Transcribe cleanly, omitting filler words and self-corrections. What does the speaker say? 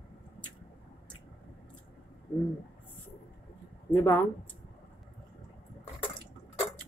Di ba?